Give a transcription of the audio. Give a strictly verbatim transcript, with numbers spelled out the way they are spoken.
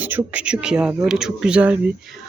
Çok küçük ya. Böyle çok güzel bir.